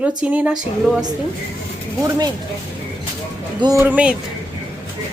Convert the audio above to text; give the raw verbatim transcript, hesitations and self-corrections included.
চিনি না সেগুলো আছে। গুরমিত, গুরমিত।